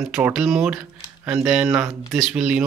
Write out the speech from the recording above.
Throttle mode, and then this will